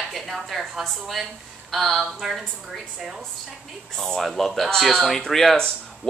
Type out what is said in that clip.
Getting out there hustling, learning some great sales techniques. Oh, I love that. CS183S.